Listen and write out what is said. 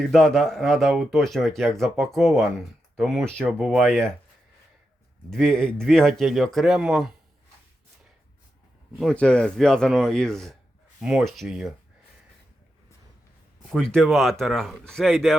Завжди треба уточнювати, як запакован, тому що буває двигатель окремо. Ну, це зв'язано із мощею культиватора. Все йде.